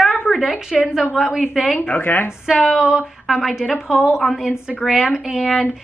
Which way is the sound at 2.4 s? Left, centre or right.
Centre.